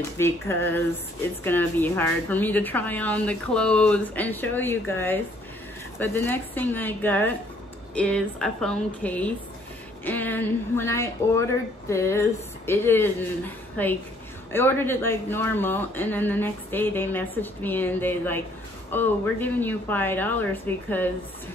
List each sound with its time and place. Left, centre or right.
0.2 s a woman's voice: centre